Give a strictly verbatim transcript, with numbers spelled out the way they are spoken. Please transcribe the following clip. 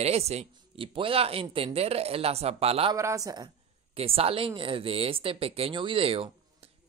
Y pueda entender las palabras que salen de este pequeño video.